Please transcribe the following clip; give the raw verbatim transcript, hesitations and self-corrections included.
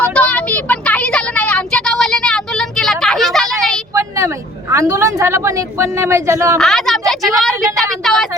होतो आम्ही, पण काही झालं नाही. आमच्या गाववाल्याने आंदोलन केलं, काही झालं नाही. पण नाही माहित. आंदोलन झालं पण एक पण नाही माहित झालं. आज आमच्या जीवावर बित्ता बित्ता.